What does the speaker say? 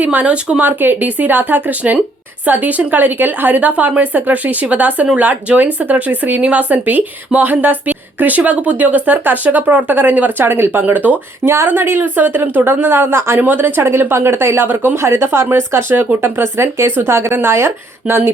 Manoj Kumar K, DC Radhakrishnan, Satheesan Kalarikkal, Haritha farmers secretary Sivadasan Ullad, joint secretary Srinivasan P, Mohandas P, കൃഷിവകുപ്പ് ഉദ്യോഗസ്ഥർ, കർഷക പ്രവർത്തകർ എന്നിവർ ചടങ്ങിൽ പങ്കെടുത്തു. ഞാറുനടീൽ ഉത്സവത്തിലും തുടർന്ന് നടന്ന അനുമോദന ചടങ്ങിലും പങ്കെടുത്ത എല്ലാവർക്കും ഹരിത ഫാർമേഴ്സ് കർഷക കൂട്ടം പ്രസിഡന്റ് കെ സുധാകരൻ നായർ നന്ദി.